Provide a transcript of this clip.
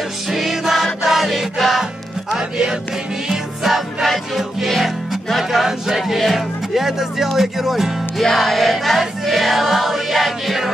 Вершина далека, обед дымится в котелке на конжаке. Я это сделал, я герой. Я это сделал, я герой.